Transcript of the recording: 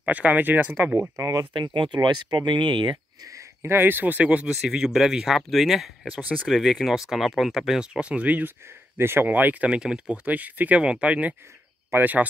Praticamente a germinação tá boa. Então agora tem que controlar esse probleminha aí, né? Então é isso, se você gostou desse vídeo breve e rápido aí, né? É só se inscrever aqui no nosso canal para não estar perdendo os próximos vídeos. Deixar um like também, que é muito importante. Fique à vontade, né? Para deixar